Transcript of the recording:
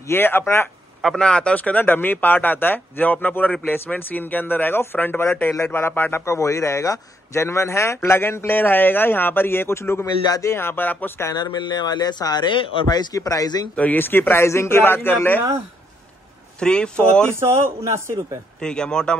ये अपना आता है, उसके अंदर डमी पार्ट आता है जो अपना पूरा रिप्लेसमेंट सीन के अंदर रहेगा। फ्रंट वाला टेल लाइट वाला पार्ट आपका वही रहेगा, जेन्युइन है, plug and play रहेगा। यहाँ पर ये कुछ लुक मिल जाती है, यहाँ पर आपको स्कैनर मिलने वाले हैं सारे। और भाई इसकी प्राइसिंग, तो इसकी प्राइसिंग की बात कर ले, 3 4 3479 रुपए। ठीक है, मोटा।